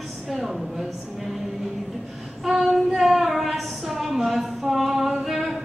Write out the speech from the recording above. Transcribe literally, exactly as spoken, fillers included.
Spell was made. And there I saw my father.